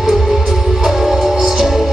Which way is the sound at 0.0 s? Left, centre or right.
Centre.